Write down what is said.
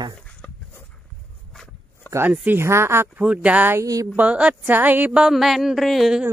ก่อนสิฮักผู้ใดเบิดใจบ่แม่นเรื่อ